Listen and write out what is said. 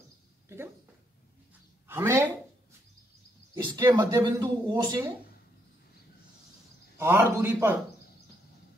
ठीक है। हमें इसके मध्य बिंदु O से R दूरी पर।